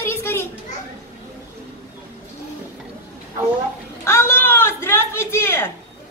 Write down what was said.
Скорее, скорее. Алло. Алло, здравствуйте!